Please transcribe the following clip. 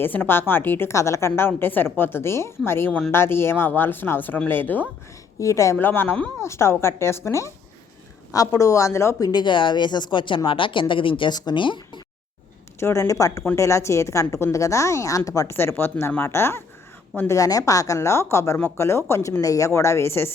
వేసిన పాకం అటు ఇటు కదలకుండా ఉంటే సరిపోతుంది. మరి ఉండాది ఏం అవ్వాల్సిన అవసరం లేదు. ఈ టైంలో మనం స్టవ్ కట్టేసుకుని అప్పుడు అందులో పిండి వేసేసుకోవచ్చు అనమాట. కిందకి దించేసుకుని చూడండి, పట్టుకుంటే ఇలా చేతికి అంటుకుంది కదా, అంత పట్టు సరిపోతుంది అనమాట. ముందుగానే పాకంలో కొబ్బరి ముక్కలు కొంచెం నెయ్యి కూడా వేసేసి.